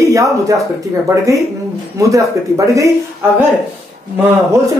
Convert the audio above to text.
या मुद्रास्फीति में बढ़ गई, मुद्रास्फीति बढ़ गई। अगर होलसेल।